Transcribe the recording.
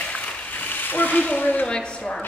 Or people really like Storm.